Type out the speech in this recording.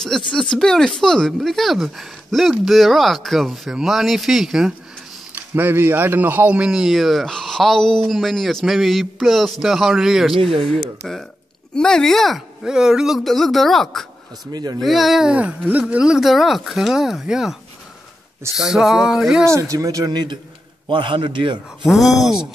It's beautiful. Look the rock of magnifique. Huh? Maybe I don't know how many years. Maybe plus the 100 years. Million years. Maybe, yeah. Look the rock. That's million years. Yeah. Look the rock. Yeah. It's kind of rock. Every centimeter need 100 years. Ooh.